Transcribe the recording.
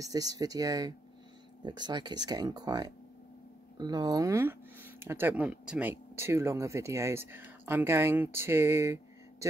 This video looks like it's getting quite long. I don't want to make too long of videos. I'm going to do